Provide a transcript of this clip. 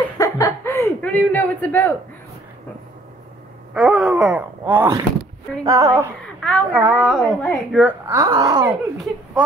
You don't even know what it's about. Oh, oh. Hurting my leg. Ow, you're hurting my leg. You're ow.